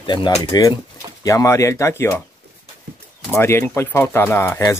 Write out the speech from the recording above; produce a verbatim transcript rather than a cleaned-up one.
Terminar ligeiro. E a Marielle tá aqui, ó. Marielle não pode faltar na reserva.